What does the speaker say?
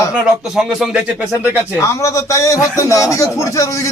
আপনার রক্ত সঙ্গে সঙ্গে যাচ্ছে পেশেন্টের কাছে। আমরা তো তাই ভাবতাম যে এদিকে ছুটছে আর ওদিকে।